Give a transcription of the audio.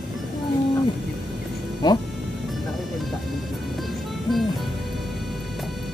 Hah?